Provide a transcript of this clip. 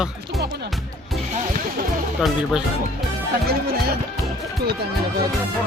Ito, hindi ba siya? Tanggalin mo na yan. Putang ina ba?